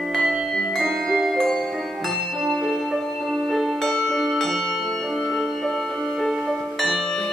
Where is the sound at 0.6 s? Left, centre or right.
Centre.